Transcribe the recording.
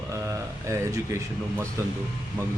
Education ಮತ್ತೊಂದು ಮಗದು.